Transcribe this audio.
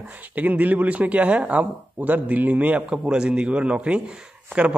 लेकिन दिल्ली पुलिस में क्या है, आप उधर दिल्ली में आपका पूरा ज़िंदगी भर नौकरी कर।